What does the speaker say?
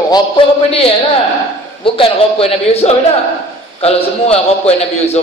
Rupa-rupa dia lah. Bukan rupa Nabi Yusuf dah. Kalau semua rupa Nabi Yusuf.